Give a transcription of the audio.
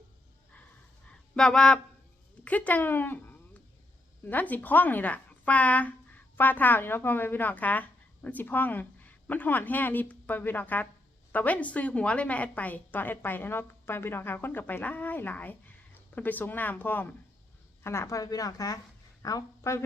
แบบว่า คือจั่ง นั่นสิพองนี่ล่ะ ฝ่าเท้านี่เนาะพ่อแม่พี่น้องคะ มันสิพอง มันฮ้อนแฮงนี่พ่อแม่พี่น้องคะ ตะเว็นซื่อหัวเลยแม่แอดไป ตอนแอดไปเนาะพ่อแม่พี่น้องคะ คนก็ไปหลายหลาย เพิ่นไปสรงน้ำพร้อม หั่นล่ะพ่อแม่พี่น้องคะ เอาพ่อแม่